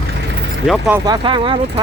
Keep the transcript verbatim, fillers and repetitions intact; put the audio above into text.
เดี๋ยวกองฝาข้างมารถไถ